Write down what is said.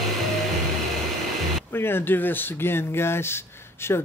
We're going to do this again, guys. Show